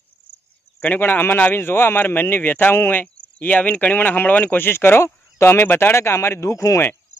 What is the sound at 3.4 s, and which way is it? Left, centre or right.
Speech, left.